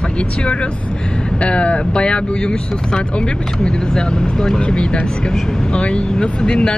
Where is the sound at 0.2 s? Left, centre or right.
Left.